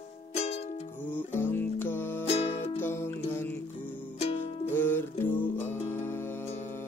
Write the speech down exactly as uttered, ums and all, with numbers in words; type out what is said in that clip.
Ku angkat tanganku berdoa.